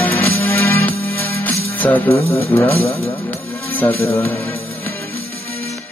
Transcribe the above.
Satu, dua, satu, dua.